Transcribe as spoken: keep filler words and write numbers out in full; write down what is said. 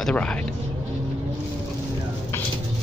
The ride.